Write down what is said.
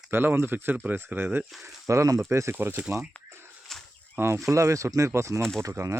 விலை வந்து fixed price கிடையாது. விலை நம்ம பேசி குறைச்சிக்கலாம். ஃபுல்லாகவே சொட்டு நீர் பாசனம் தான் போட்டிருக்காங்க.